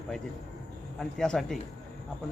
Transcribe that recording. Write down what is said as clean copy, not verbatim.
पाहिजे आणि त्यासाठी आपण.